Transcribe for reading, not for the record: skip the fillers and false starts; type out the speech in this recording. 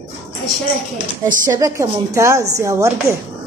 الشبكة. الشبكة، ممتاز يا وردة.